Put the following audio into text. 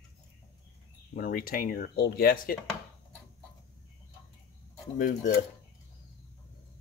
I'm going to retain your old gasket. Remove the